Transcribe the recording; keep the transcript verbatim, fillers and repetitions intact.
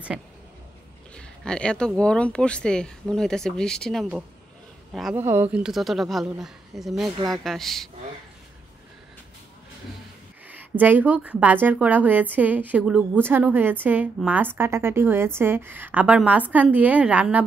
আর এত গরম পড়ছে, মনে হইতেছে বৃষ্টি নামবো। আর আবহাওয়াও কিন্তু ততটা ভালো না, এই যে মেঘলা আকাশ। যাই হোক, বাজার করা হয়েছে, সেগুলো গুছানো হয়েছে, মাছ কাটাকাটি হয়েছে, আবার মাঝখান দিয়ে রান্না।